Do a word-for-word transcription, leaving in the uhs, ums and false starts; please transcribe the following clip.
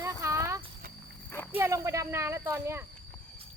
นะคะ ไอ้เตี้ยลงไปดำนาแล้วตอนเนี้ย